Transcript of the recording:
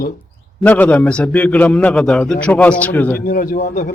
Ne kadar mesela 1 gram ne kadardı? Çok az Yani gramını çıkıyordu. 1000 lira civarında.